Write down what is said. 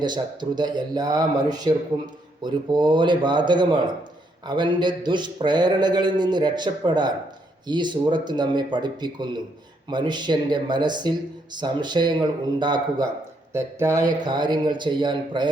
ശത്രുത എല്ലാ മനുഷ്യർക്കും ഒരുപോലെ ബാധകമാണ്. അവന്റെ ദുഷ്പ്രേരണകളിൽ നിന്ന് രക്ഷപ്പെടാൻ ഈ സൂറത്ത് നമ്മെ പഠിപ്പിക്കുന്നു. മനുഷ്യന്റെ മനസ്സിൽ സംശയങ്ങൾ ഉണ്ടാക്കുക, തെറ്റായ കാര്യങ്ങൾ ചെയ്യാൻ.